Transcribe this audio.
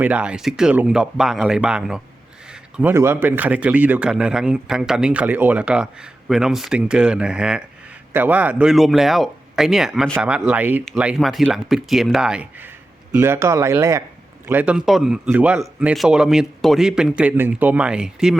ไม่ได้ trigger ลง drop บ้างอะไรบ้างเนาะ ผมว่าถือว่าเป็น category เดียวกันนะ ทั้ง Gunning Cario แล้วก็ Venom Stinger นะฮะ แต่ว่าโดยรวมแล้ว ไอเนี่ยมันสามารถ ride มาทีหลังปิดเกมได้ แล้วก็ ride แรก ride ต้นๆ หรือว่าใน soul เรามีตัวที่เป็นเกรด1ตัวใหม่ที่